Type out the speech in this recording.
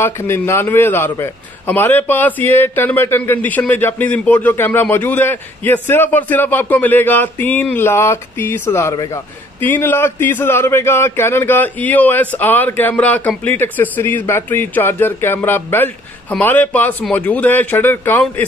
99,000 रुपए। हमारे पास ये 10x10 condition में जापानीज इंपोर्ट जो कैमरा मौजूद है, ये सिर्फ और सिर्फ आपको मिलेगा 3,30,000 रुपए का। 3,30,000 रुपए का कैनन का EOS R camera, complete accessories, battery, charger, camera, belt हमारे पास मौजूद है। Shutter count.